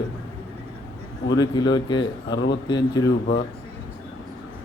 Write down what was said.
ഒരു കിലോയ്ക്ക് 65 രൂപ.